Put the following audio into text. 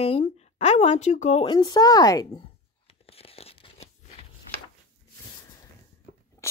I want to go inside.